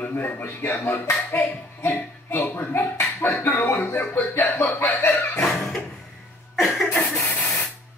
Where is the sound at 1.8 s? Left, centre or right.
Left.